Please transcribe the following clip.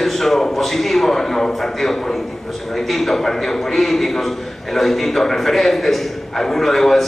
Positivo en los partidos políticos, en los distintos partidos políticos, en los distintos referentes. Alguno debo decir.